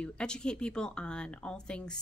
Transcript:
educate people on all things